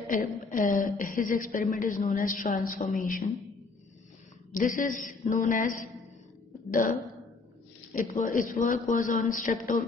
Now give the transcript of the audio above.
His experiment is known as transformation. This is known as its work was on